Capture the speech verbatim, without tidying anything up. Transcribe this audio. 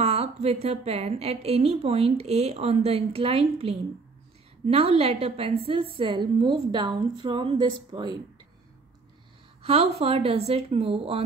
Mark with a pen at any point A on the inclined plane. Now let a pencil cell move down from this point. How far does it move on?